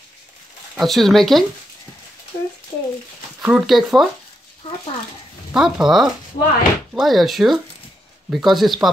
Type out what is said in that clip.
Arshu is making? Fruit cake. Fruit cake for? Papa. Papa? Why? Why, Arshu? Because it's Papa.